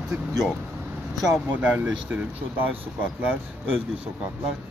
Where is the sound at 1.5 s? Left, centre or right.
Centre.